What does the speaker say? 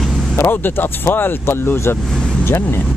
روضة أطفال طلوزة بجنن.